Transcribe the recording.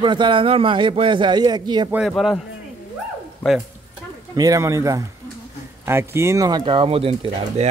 Está la norma, ahí puede ser, ahí, aquí se puede parar. Vaya. Mira, monita. Aquí nos acabamos de enterar de